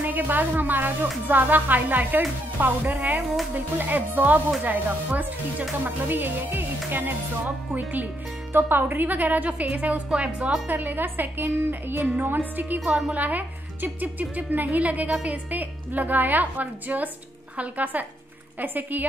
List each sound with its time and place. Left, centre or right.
0.0 s speech: right
8.5 s speech: right
10.0 s speech: centre
10.7 s speech: right